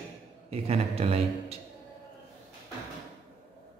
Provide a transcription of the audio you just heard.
এখানে একটা লাইট।